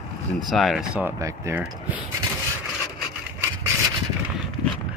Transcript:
It's inside. I saw it back there.